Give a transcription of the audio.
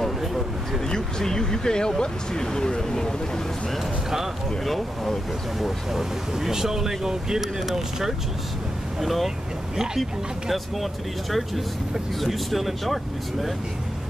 And you see, you can't help but to see the glory of the Lord upon us, man. You know? I like that sports card. You sure ain't gonna get it in those churches, you know. You people that's going to these churches, you still in darkness, man.